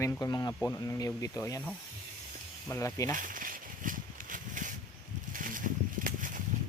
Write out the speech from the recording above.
Ko yung mga puno ng niyog dito. Ayan ho. Malalaki na.